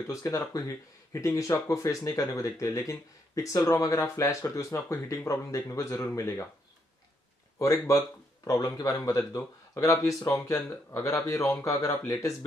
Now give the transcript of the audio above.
तो उसके अंदर आपको हीटिंग इशू आपको फेस नहीं करने को देखते हैं। लेकिन पिक्सल रोम अगर आप फ्लैश करते हो उसमें आपको हीटिंग प्रॉब्लम देखने को जरूर मिलेगा। और एक बग प्रॉब्लम के बारे में बता देता हूँ, अगर आप इस रोम के अंदर, अगर आप ये रोम का अगर आप लेटेस्ट